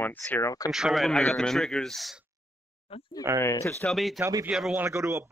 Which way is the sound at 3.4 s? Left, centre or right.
Centre.